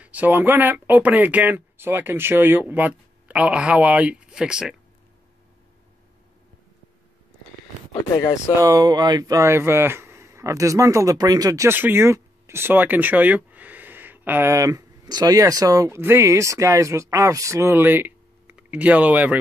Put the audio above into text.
So I'm gonna open it again so I can show you how I fix it. Okay guys, so I've dismantled the printer just for you, just so I can show you. So yeah, so this, guys, was absolutely yellow everywhere.